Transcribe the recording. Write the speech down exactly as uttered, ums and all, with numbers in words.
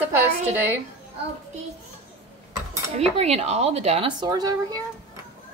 Supposed to do? Are you bringing all the dinosaurs over here?